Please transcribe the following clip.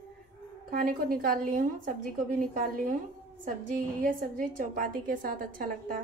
खाने को निकाल ली हूँ, सब्जी को भी निकाल ली हूँ। यह सब्जी चौपाती के साथ अच्छा लगता है।